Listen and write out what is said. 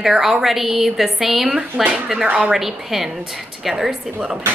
They're already the same length and they're already pinned together. See the little pin?